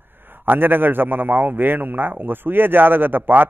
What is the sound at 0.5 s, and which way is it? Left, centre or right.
A man's voice, right.